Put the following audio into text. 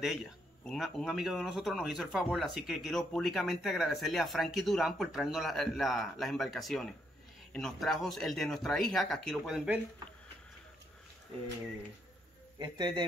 De ella. Un amigo de nosotros nos hizo el favor, así que quiero públicamente agradecerle a Frankie Durán por traernos las embarcaciones. Nos trajo el de nuestra hija, que aquí lo pueden ver. Este es de